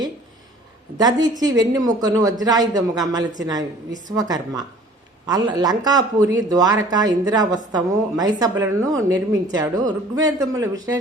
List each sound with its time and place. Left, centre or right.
0.9 s speech: centre